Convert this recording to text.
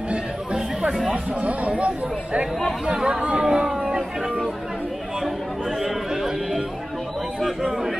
C'est quoi?